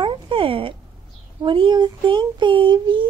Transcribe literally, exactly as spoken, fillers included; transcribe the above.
Carpet. What do you think, baby?